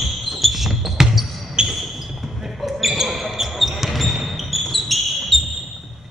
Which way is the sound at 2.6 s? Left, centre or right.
Centre.